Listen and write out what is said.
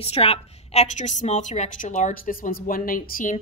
Strap, extra small through extra large. This one's $119.